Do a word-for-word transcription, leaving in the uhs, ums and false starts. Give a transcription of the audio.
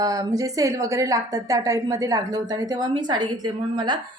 म्हणजे सेल वगैरे लागतात त्या टाईपमध्ये लागलं होतं आणि तेव्हा मी साडी घेतली म्हणून मला.